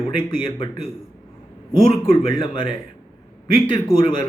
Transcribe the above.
உடைப்பு ஏற்பட்டு ஊருக்குள் வெள்ளம் வர வீட்டிற்கு ஒருவர்.